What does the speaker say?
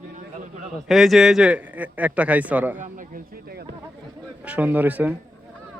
এই যে একটা খাইছে ওরা, সুন্দর হয়েছে।